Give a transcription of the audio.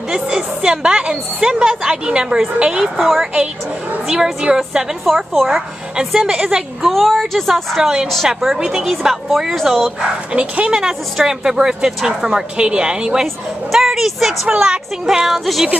This is Simba, and Simba's ID number is A4800744, and Simba is a gorgeous Australian Shepherd. We think he's about 4 years old, and he came in as a stray on February 15th from Arcadia, and he weighs 36 relaxing pounds, as you can